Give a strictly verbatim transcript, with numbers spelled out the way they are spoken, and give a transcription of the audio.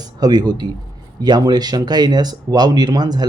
हवी होती. यामुळे शंका येण्यास वाव निर्माण झाला.